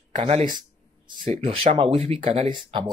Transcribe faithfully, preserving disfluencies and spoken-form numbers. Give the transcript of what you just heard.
Canales, se los llama Wiersbe canales amorosos.